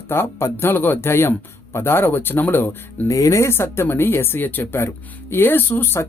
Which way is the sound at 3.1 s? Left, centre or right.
Left.